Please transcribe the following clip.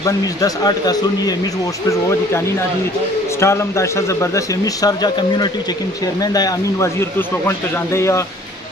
میش 10 8 کسونی میش وش پش و دی کانینا دی سټالم دا ښه زبردست. میش شارجه کمیونټي چې کوم چیرمن دی امین وزیر، تاسو په غونډ پیژاندی.